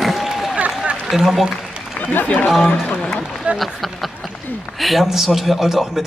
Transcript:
In Hamburg. Wir haben das heute auch mit.